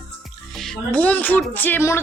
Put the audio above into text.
Bomb ফুটছে মনে।